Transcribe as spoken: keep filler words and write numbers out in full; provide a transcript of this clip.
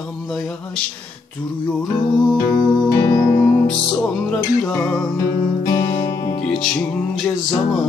Damla yaş duruyorum, sonra bir an geçince zaman.